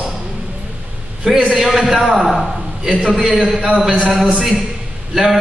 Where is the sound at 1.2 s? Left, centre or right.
Centre.